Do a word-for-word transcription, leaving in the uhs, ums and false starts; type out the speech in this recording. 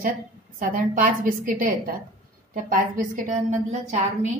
त्याच्यात साधारण पाच बिस्किटं येतात. त्या पाच बिस्किटांमधलं चार मी.